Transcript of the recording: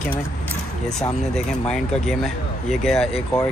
ये सामने देखें माइंड का गेम है, ये गया एक और।